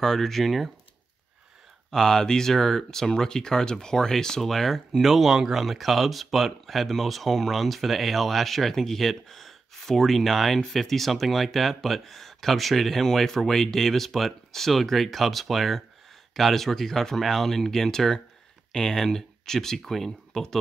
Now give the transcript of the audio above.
Carter Jr. These are some rookie cards of Jorge Soler, no longer on the Cubs, but had the most home runs for the AL last year. I think he hit 49, 50, something like that. But Cubs traded him away for Wade Davis, but still a great Cubs player. Got his rookie card from Allen and Ginter and Gypsy Queen. Both those.